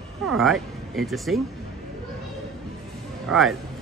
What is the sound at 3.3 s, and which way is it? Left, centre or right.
Speech, centre.